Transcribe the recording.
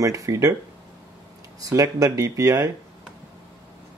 Feeder. Select the DPI.